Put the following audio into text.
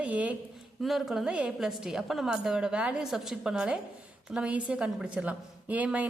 ஏ, இன்னொரு குழந்தை ஏ plus D. அப்போ நம்ம அதோட வேல்யூ சப்ஸ்டியூட் பண்ணாலே நம்ம ஈஸியாக கண்டுபிடிச்சிடலாம். ஏ.